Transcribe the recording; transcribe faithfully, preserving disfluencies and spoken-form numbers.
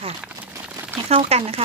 ค่ะ ให้เข้ากันนะคะ